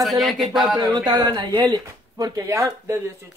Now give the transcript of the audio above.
Hacer un tipo de pregunta a la Nayeli, porque ya de 18.